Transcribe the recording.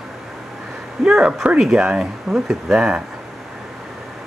You're a pretty guy. Look at that.